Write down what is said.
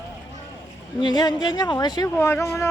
Nyiam yog nce nyob hauv sib huas zoo no.